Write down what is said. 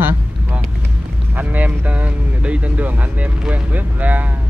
Hả? Vâng. Anh em đi trên đường anh em quen biết ra.